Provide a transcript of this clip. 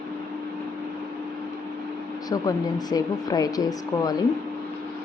So కొంచెం సేపు fry చేసుకోవాలి.